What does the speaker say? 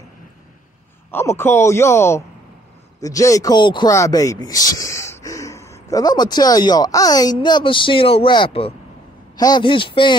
I'ma call y'all the J. Cole Crybabies. Cause I'ma tell y'all, I ain't never seen a rapper have his fan